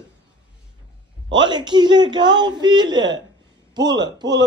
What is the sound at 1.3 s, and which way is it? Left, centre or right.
A man's voice, centre.